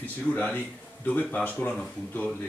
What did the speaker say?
Rurali dove pascolano appunto le